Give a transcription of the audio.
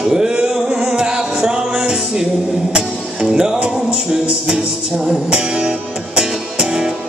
Well, I promise you, no tricks this time.